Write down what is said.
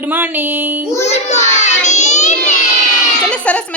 Morning. ચલો, સરસ.